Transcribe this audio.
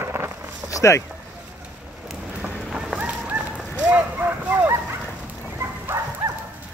Stay.